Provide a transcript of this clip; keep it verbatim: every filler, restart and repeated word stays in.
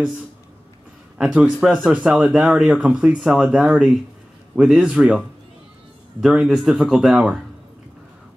And to express our solidarity, our complete solidarity with Israel during this difficult hour.